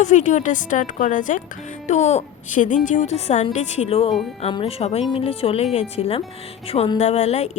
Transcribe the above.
ভিডিওটা স্টার্ট করা যাক। তো সেদিন যেহেতু সানডে ছিল, আমরা সবাই মিলে চলে গেছিলাম সন্ধ্যাবেলায়।